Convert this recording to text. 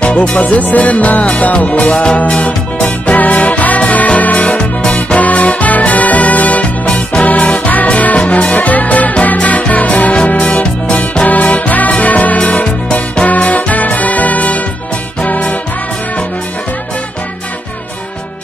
Vou fazer serenata ao luar.